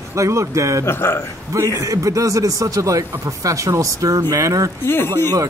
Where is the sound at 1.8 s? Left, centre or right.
Right.